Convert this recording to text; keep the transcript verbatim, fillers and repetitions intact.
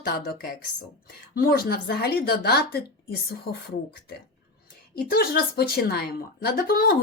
До кексу. Можна взагалі додати і сухофрукти. І тож розпочинаємо. На допомогу